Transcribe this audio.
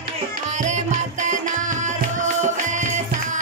अरे मत ना रोवे।